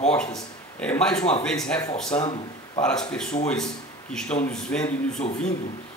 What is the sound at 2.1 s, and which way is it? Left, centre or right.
Speech, centre.